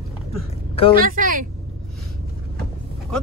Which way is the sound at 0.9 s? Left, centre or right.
Right.